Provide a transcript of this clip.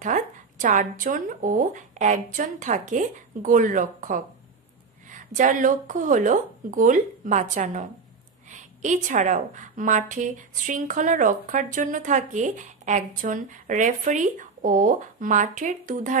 অর্থাৎ চারজন ও একজন থাকে গোলরক্ষক, যার লক্ষ্য হলো গোল বাঁচানো। এছাড়াও মাঠে শৃঙ্খলা রক্ষার জন্য থাকে একজন রেফারি ও মাঠের দুধারে।